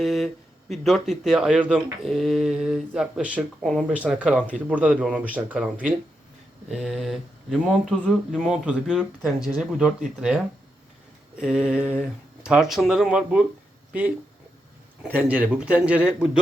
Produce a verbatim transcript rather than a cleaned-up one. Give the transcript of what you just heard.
Bir dört litreye ayırdım. Ee, yaklaşık on on beş tane karanfil. Burada da bir on on beş tane karanfil. Ee, limon tuzu, limon tuzu bir tencere, bu dört litreye. Ee, tarçınlarım var. Bu bir tencere, bu bir tencere, bu